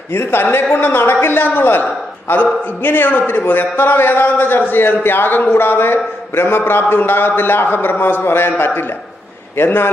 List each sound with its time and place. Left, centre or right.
0.1 s a man's voice: left